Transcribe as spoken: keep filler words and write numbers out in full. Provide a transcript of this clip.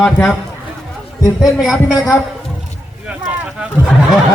อดครับ ตื่นเต้นไหมครับพี่แม็กครับ